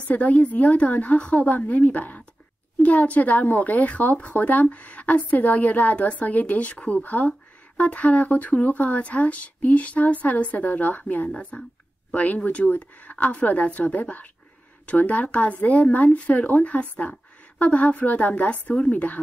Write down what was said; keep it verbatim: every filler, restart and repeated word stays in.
صدای زیاد آنها خوابم نمی‌برد. گرچه در موقع خواب خودم از صدای رعدآسای دژکوب‌ها و ترق و طروق آتش بیشتر سر و صدا راه میاندازم. با این وجود افرادت را ببر، چون در غزه من فرعون هستم و به افرادم دستور می‌دهم.